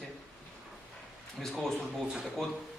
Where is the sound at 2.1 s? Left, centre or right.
Centre.